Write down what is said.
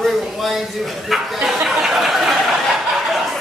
With Wayne, he was a good guy.